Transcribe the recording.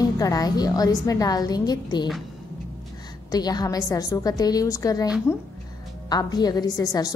कढ़ाई और इसमें डाल देंगे तेल। तो यहाँ मैं सरसों का तेल यूज़ कर रही हूँ। आप भी अगर इसे सरसों